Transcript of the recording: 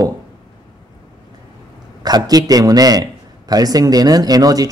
같기 때문에 발생되는 에너지.